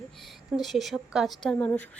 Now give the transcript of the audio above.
কিন্তু সেসব কাজ তো আর মানুষ।